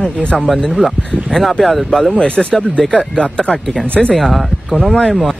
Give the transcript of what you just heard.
ඉතින් සම්බන්ධ වෙන්න පුළුවන්. එහෙනම් අපි අද බලමු SSW 2 ගත්ත කට්ටිය ගැන. සෙන්සේ, කොනොමයි.